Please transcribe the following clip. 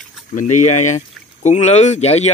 Mình đi cuốn lưới dở.